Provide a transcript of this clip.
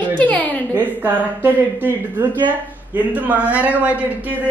Correct ആയിട്ട് edit ചെയ്തിട്ട് നോക്കിയാ എന്ത് മാരകമായിട്ട് എഡിറ്റ് ചെയ്ത്.